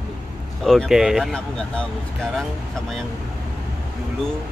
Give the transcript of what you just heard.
Soalnya bahkan aku nggak tahu sekarang sama yang dulu.